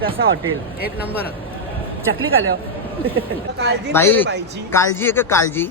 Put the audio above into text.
कसं हॉटेल? एक नंबर. चकली खाल्या. भाई, काळजी आहे का काळजी?